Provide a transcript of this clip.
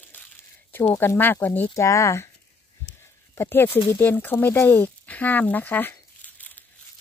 โชว์กันมากกว่านี้จ้า ประเทศสวีเดนเขาไม่ได้ห้ามนะคะ